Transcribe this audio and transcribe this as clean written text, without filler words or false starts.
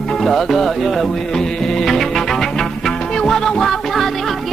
Kaaga ilawe. Iwada waabtaada.